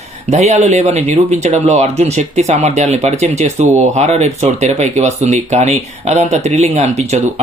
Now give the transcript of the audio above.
దయ్యాలు లేవని నిరూపించడంలో అర్జున్ శక్తి సామర్థ్యాల్ని పరిచయం చేస్తూ ఓ హారర్ ఎపిసోడ్ తెరపైకి వస్తుంది. కానీ అదంత థ్రిల్లింగ్గా అనిపించదు.